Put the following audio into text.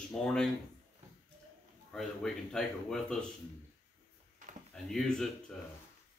Morning. Pray that we can take it with us and use it.